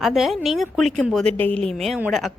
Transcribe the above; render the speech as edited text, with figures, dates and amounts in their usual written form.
அதை நீங்கள் குளிக்கும்போது டெய்லியுமே உங்களோட.